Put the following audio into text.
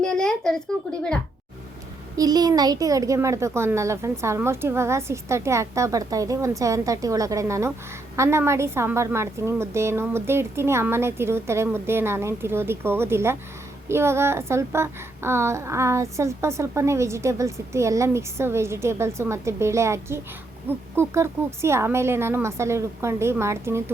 ಮೇಲೆ ತರಿಸ್ಕೊಂಡು ಕುಡಿಬೇಡ. ಇಲ್ಲಿ ನೈಟಿಗೆ ಅಡುಗೆ ಮಾಡಬೇಕು ಅನ್ನಲ್ಲ ಫ್ರೆಂಡ್ಸ್. ಆಲ್ಮೋಸ್ಟ್ ಇವಾಗ 6:30 ಆಗ್ತಾ ಬರ್ತಾ ಇದೆ. ಒಂದು 7:30 ಒಳಗಡೆ ನಾನು ಅನ್ನ ಮಾಡಿ ಸಾಂಬಾರು ಮಾಡ್ತೀನಿ. ಮುದ್ದೆನು ಮುದ್ದೆ ಇಡ್ತೀನಿ, ಅಮ್ಮನೇ ತಿರುವುತ್ತಾರೆ ಮುದ್ದೆ, ನಾನೇನು ತಿರುவோದಕ್ಕೆ ಹೋಗೋದಿಲ್ಲ. ಇವಾಗ ಸ್ವಲ್ಪ ಸ್ವಲ್ಪ ಸ್ವಲ್ಪನೇ ವೆಜಿಟೇಬಲ್ಸ್ ಇತ್ತು, ಎಲ್ಲ ಮಿಕ್ಸ್ ವೆಜಿಟೇಬಲ್ಸು ಮತ್ತು ಬೇಳೆ ಹಾಕಿ ಕುಕ್ಕರ್ ಕೂಗಿಸಿ ಆಮೇಲೆ ನಾನು ಮಸಾಲೆ ರುಬ್ಕೊಂಡು ಮಾಡ್ತೀನಿ.